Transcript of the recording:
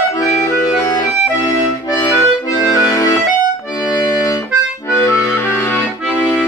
(no speech)